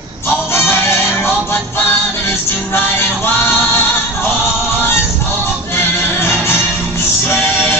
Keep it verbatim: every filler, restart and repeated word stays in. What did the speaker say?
All the way home, what fun it is to ride in a one-horse open sleigh.